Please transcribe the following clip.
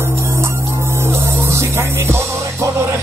Říkaj mi Konore, Konore.